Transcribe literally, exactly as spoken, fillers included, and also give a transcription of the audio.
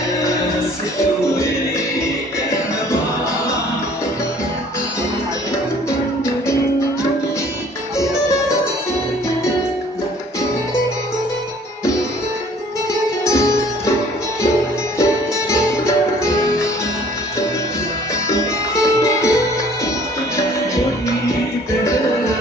සිතුවිලි ගන්නවා. පොඩි.